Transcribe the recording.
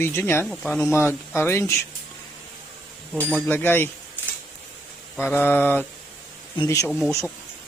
Video niyan kung paano mag-arrange o maglagay para hindi siya umusok.